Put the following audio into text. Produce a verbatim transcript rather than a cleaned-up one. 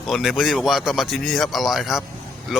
คนในพื้นที่บอกว่าต้องมาชิมนี่ครับอร่อยครับ